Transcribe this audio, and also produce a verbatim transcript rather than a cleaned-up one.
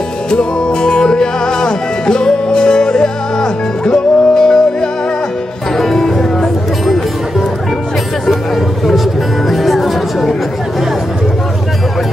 Gloria, gloria, gloria.